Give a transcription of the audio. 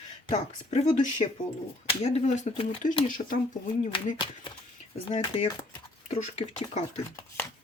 Так, з приводу ще полог. Я дивилась на тому тижні, що там повинні вони, знаєте, як трошки втікати.